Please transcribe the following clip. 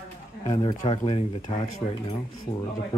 And they're calculating the tax rate now for the